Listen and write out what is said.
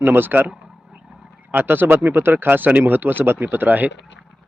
नमस्कार. आताचं बातमीपत्र खास आणि महत्त्वाचं बातमीपत्र आहे.